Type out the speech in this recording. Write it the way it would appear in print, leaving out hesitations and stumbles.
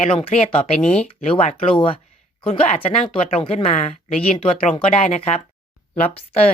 อารมณ์เครียดต่อไปนี้ หรือหวาดกลัว คุณก็อาจจะนั่งตัวตรงขึ้นมา หรือยืนตัวตรงก็ได้นะครับ Lobster.